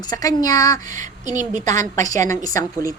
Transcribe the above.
Sa kanya, inimbitahan pa siya ng isang